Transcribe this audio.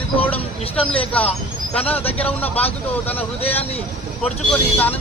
చనిపోవడం ఇష్టం లేక తన దగ్గర ఉన్న బాగుతో తన హృదయాన్ని పొడుచుకొని తాను.